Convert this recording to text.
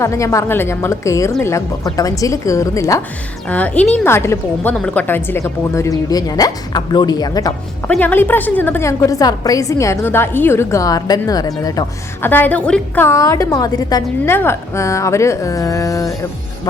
കാരണം ഞാൻ പറഞ്ഞല്ലോ, നമ്മൾ കയറുന്നില്ല, കൊട്ടവഞ്ചിയിൽ കയറുന്നില്ല. ഇനിയും നാട്ടിൽ പോകുമ്പോൾ നമ്മൾ കൊട്ടവഞ്ചിയിലൊക്കെ പോകുന്ന ഒരു വീഡിയോ ഞാൻ അപ്ലോഡ് ചെയ്യാം കേട്ടോ. അപ്പോൾ ഞങ്ങൾ ഈ പ്രാവശ്യം ചെന്നപ്പോൾ ഞങ്ങൾക്കൊരു സർപ്രൈസിങ് ആയിരുന്നു ദാ ഈ ഒരു ഗാർഡൻ എന്ന് പറയുന്നത് കേട്ടോ. അതായത് ഒരു കാട് മാതിരി തന്നെ അവർ.